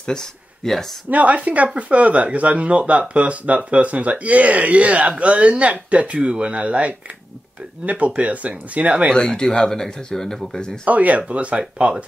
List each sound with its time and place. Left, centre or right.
0.0 s speech: centre
1.1 s speech: right
9.1 s speech: centre
10.9 s speech: right